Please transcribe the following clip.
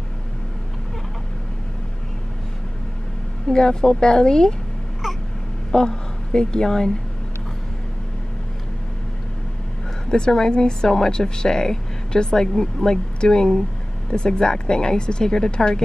You got a full belly? Oh, big yawn. This reminds me so much of Shay, just like doing this exact thing. I used to take her to Target.